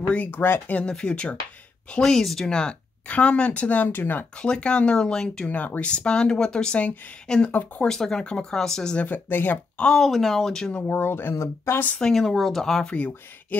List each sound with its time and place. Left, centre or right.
0.0 s speech: left
0.4 s speech: left
1.0 s speech: left
3.1 s a woman's voice: left
4.4 s speech: centre
5.5 s a woman's voice: left
5.9 s speech: centre
8.9 s a woman's voice: left
9.9 s speech: centre
10.8 s a woman's voice: left
11.3 s speech: left
12.0 s speech: centre
12.9 s speech: left